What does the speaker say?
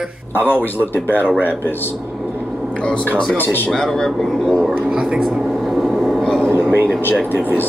I've always looked at battle rap as competition, battle rap war. I think so. And the main objective is